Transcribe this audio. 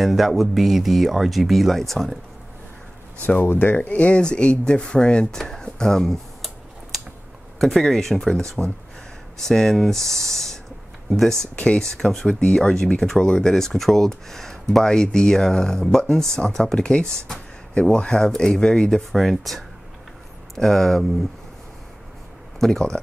And that would be the RGB lights on it. So there is a different configuration for this one, since this case comes with the RGB controller that is controlled by the buttons on top of the case. It will have a very different, what do you call that?